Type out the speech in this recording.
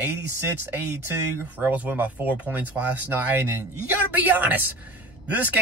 86-82. Rebels win by 4 points last night, and you gotta be honest, this game